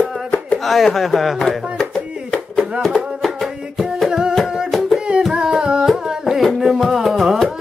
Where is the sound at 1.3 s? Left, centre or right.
Centre.